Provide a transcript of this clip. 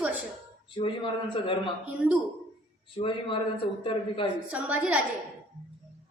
वर्ष. शिवाजी महाराजांचा धर्म? हिंदू. शिवाजी महाराजांचा उत्तराधिकारी? संभाजीराजे.